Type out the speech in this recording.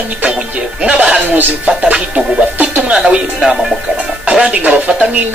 Nk'idubu ngewe n'abahanuzi mfata nk'idubu bafite umwana w'intama mu kanwa, abandi nkabafata nk'intare.